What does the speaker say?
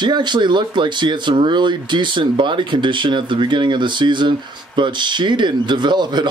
She actually looked like she had some really decent body condition at the beginning of the season, but she didn't develop at